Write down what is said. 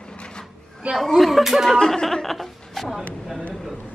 Ya Uğur ya.